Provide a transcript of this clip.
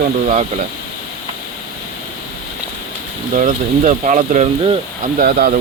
ஆக்களை இந்த இடத்து இந்த பாலத்திலிருந்து அந்த அதாவது.